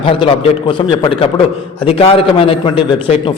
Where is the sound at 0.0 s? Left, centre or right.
Centre.